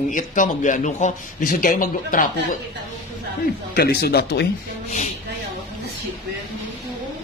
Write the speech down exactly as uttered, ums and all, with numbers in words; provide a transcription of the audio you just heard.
It ka, mag ano ko, lisod kayo magtrapo ko. Ay, kalisod ato eh. Kaya wag na shipper.